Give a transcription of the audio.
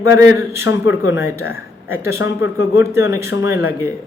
একবারের সম্পর্ক না এটা, একটা সম্পর্ক গড়তে অনেক সময় লাগে।